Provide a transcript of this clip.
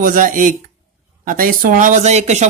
वजा 1. आता हे 16 वजा 1 कशा?